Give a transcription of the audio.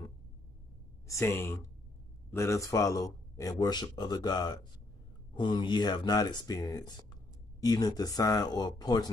Saying, let us follow and worship other gods, whom ye have not experienced, even if the sign or portent.